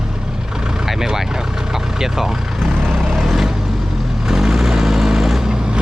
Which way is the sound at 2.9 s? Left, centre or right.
Centre.